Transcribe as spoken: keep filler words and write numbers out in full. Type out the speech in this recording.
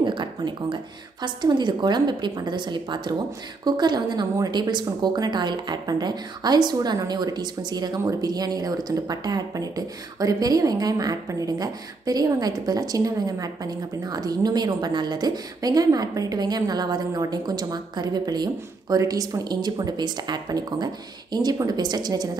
நீங்கள் கட் பண்ணிக்கோங்க. ஃபஸ்ட்டு வந்து இது குழம்பு எப்படி பண்ணுறது சொல்லி பார்த்துருவோம். குக்கரில் வந்து நான் மூணு table spoon coconut oil add பண்ணுறேன். ஆயில் சூடானோடனே ஒரு டீஸ்பூன் சீரகம், ஒரு பிரியாணியில் ஒரு துண்டு பட்டை ஆட் பண்ணிவிட்டு ஒரு பெரிய வெங்காயம் ஆட் பண்ணிவிடுங்க. பெரிய வெங்காயத்துக்கு பதிலாக சின்ன வெங்காயம் ஆட் பண்ணிங்க அப்படின்னா அது இன்னுமே ரொம்ப நல்லது. வெங்காயம் ஆட் பண்ணிவிட்டு வெங்காயம் நல்லா வதங்கின உடனே கொஞ்சமாக கருவேப்பிலையும் ஒரு டீஸ்பூன் இஞ்சி பூண்டு பேஸ்ட்டை ஆட் பண்ணிக்கோங்க. இஞ்சி பூண்டு பேஸ்ட்டை சின்ன சின்னதாக